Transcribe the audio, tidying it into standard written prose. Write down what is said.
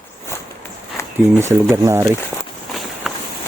Dini sa lugar na ari.